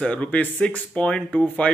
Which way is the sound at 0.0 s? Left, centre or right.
Left.